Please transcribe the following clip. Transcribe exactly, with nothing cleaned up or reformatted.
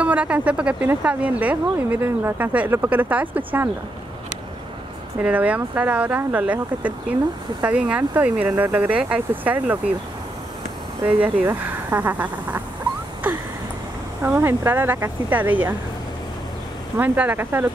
Como lo alcancé porque el pino está bien lejos y miren, lo alcancé, porque lo estaba escuchando. Miren, le voy a mostrar ahora lo lejos que está el pino. Está bien alto y miren, lo logré a escuchar lo vivo. De allá arriba. Vamos a entrar a la casita de ella. Vamos a entrar a la casa de los